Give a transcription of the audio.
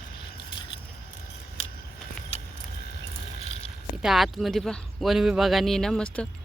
इथे आतमध्ये वन विभागाने ना मस्त.